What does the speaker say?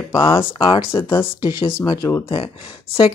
पास 8 से 10 डिशेस मौजूद हैं।